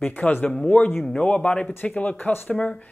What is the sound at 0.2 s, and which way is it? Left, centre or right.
Speech, left.